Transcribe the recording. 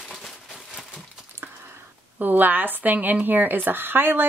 Last thing in here is a highlighter.